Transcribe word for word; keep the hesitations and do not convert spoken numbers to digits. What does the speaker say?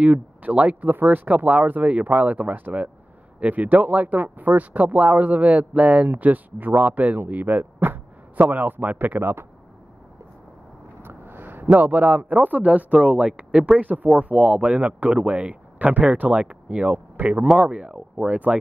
You like the first couple hours of it, you'll probably like the rest of it. If you don't like the first couple hours of it, then just drop it and leave it. Someone else might pick it up. No, but um, it also does throw, like, it breaks the fourth wall, but in a good way, compared to, like, you know, Paper Mario, where it's like,